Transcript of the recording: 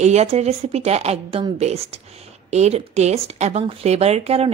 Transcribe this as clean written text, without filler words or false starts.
এই আচারের রেসিপিটা একদম বেস্ট। এর টেস্ট এবং ফ্লেভারের কারণে।